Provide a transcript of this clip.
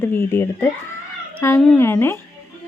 Video എടുത്ത് അങ്ങനെ.